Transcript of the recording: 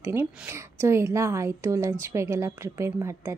So ಎಲ್ಲ ಆಯಿತು, lunch ಬ್ಯಾಗೆಲ್ಲ prepare ಮಾಡ್ತಾರೆ.